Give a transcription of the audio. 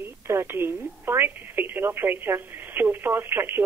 13. 5 to speak to an operator who will fast-track your